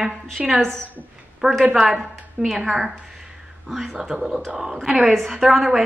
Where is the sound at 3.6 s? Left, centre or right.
Centre.